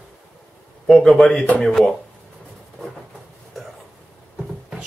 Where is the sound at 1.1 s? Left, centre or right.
Centre.